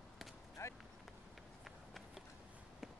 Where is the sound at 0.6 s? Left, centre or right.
Left.